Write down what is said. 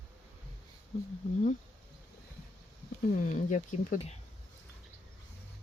Угу. Як їм.